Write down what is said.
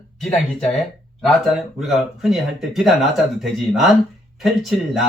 비단 기자에 라자는 우리가 흔히 할 때 비단 라자도 되지만 펼칠 라.